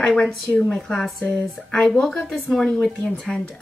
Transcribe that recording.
I went to my classes. I woke up this morning with the intent